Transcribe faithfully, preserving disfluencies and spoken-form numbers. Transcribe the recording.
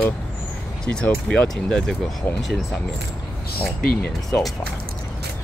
机车不要停在这个红线上面，哦，避免受罚。